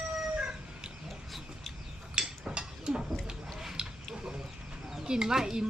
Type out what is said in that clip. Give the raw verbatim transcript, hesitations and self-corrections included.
กินว่าอิ่ม